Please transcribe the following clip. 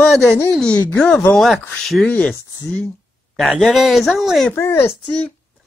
Donné, les gars vont accoucher, esti. Elle a raison un peu, esti.